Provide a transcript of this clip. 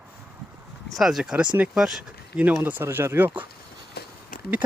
Sadece kara sinek var. Yine onda sarıcar yok. Bir